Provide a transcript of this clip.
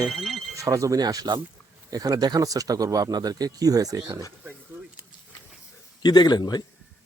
সরজমিনে আসলাম, এখানে দেখানোর চেষ্টা করব আপনাদেরকে কি হয়েছে এখানে। কি দেখলেন ভাই?